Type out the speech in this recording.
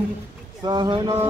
सहना।